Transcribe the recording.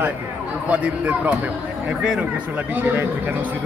Un po' del proprio. È vero che sulla bici elettrica non si